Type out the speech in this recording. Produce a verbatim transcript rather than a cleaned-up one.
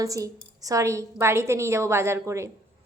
বলছি সরি, বাড়িতে নিয়ে যাবো বাজার করে।